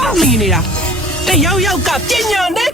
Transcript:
မီနေတာ။ တယောက်ယောက်က ပညာနဲ့